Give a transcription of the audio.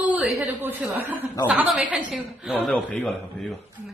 的一下就过去了，啥都没看清。那我赔一个来，我赔一个。